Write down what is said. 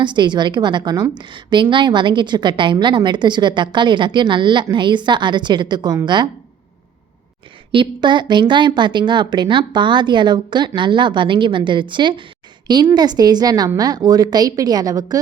Stage வரைக்கும் வதக்கணும். வெங்காயம் வதங்கிட்டு இருக்க டைமில் நம்ம எடுத்து வச்சுருக்க தக்காளி எல்லாத்தையும் நல்லா நைஸாக அரைச்சி எடுத்துக்கோங்க. இப்போ வெங்காயம் பார்த்திங்க அப்படின்னா பாதி அளவுக்கு நல்லா வதங்கி வந்துருச்சு. இந்த ஸ்டேஜில் நம்ம ஒரு கைப்பிடி அளவுக்கு